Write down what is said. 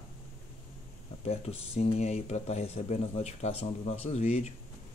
Aperta o sininho aí para estar recebendo as notificações dos nossos vídeos.